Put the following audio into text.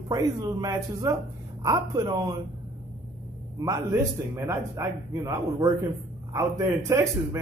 Appraisal matches up. I put on my listing, man. I was working out there in Texas, man.